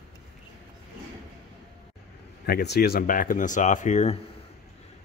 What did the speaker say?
I can see as I'm backing this off here,